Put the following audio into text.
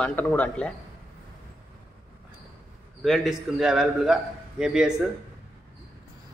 అంటను కూడా అంటలే. Dual disc ఉంది అవైలబుల్గా, ABS.